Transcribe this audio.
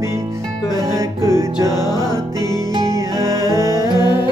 भी बहक जाती है।